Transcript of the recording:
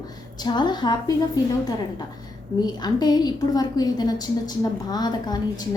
చాలా హ్యాపీగా ఫీల్ అవుతారంట. మీ అంటే ఇప్పుడు వరకు ఏదైనా చిన్న చిన్న బాధ కానీ చిన్న